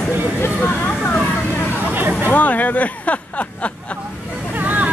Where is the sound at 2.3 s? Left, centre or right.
Left.